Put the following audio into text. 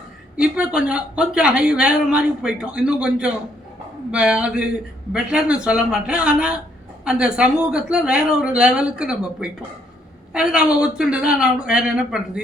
இப்போ கொஞ்சம் கொஞ்சம் ஹை வேறு மாதிரி போயிட்டோம். இன்னும் கொஞ்சம் அது பெட்டர்னு சொல்ல மாட்டேன். ஆனால் அந்த சமூகத்தில் வேற ஒரு லெவலுக்கு நம்ம போயிட்டோம். அது நம்ம ஒத்துண்டு தான் நான் வேறு என்ன பண்ணுறது?